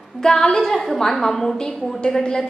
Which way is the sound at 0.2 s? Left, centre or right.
Centre.